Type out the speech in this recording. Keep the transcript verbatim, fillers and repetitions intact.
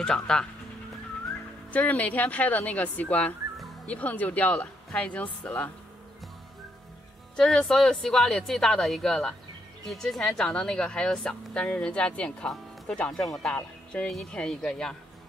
长大。这是每天拍的那个西瓜，一碰就掉了，它已经死了。这是所有西瓜里最大的一个了，比之前长的那个还要小，但是人家健康，都长这么大了，真是一天一个样。